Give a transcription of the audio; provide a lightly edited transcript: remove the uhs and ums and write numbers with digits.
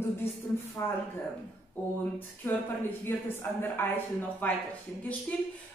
Du bist empfangen und körperlich wird es an der Eichel noch weiterhin gestillt.